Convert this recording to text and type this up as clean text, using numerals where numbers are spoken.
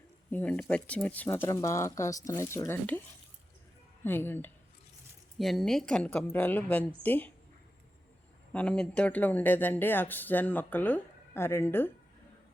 ఇవ్వండి పచ్చిమిర్చి మాత్రం బాగా కాస్తున్నాయి చూడండి. ఇవ్వండి ఇవన్నీ కనకాంబరాలు, బంతి. మన మిద్దె తోటలో ఉండేదండి ఆక్సిజన్ మొక్కలు ఆ రెండు.